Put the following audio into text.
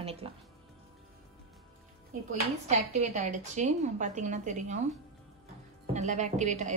பண்ணிக்கலாம். இப்போ east activate ஆகிடுச்சு. பார்த்தீங்கன்னா தெரியும், நல்லாவே ஆக்டிவேட்.